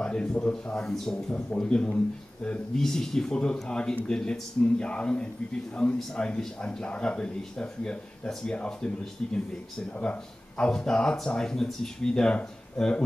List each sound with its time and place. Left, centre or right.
0.0 s speech: centre